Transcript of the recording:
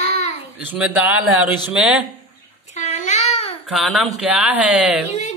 इसमें दाल है और इसमें खाना। खाना में क्या है?